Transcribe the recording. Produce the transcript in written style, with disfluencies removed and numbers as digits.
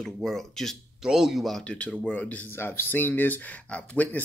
The world. Just throw you out there to the world. I've seen this, I've witnessed.